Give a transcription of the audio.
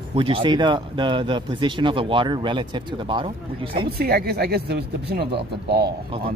Would you say the position of the water relative to the bottle? Would you say? I would say, I guess the position of the ball. Of the